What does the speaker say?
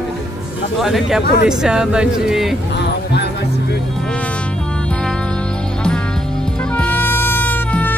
Olha que a polícia anda de...